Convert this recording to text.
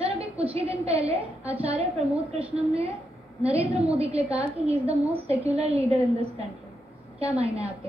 Sir, अभी कुछ ही दिन पहले आचार्य प्रमोद कृष्णम ने नरेंद्र मोदी के लिए कहा कि he is the most secular leader in this country. क्या मायना है आपके?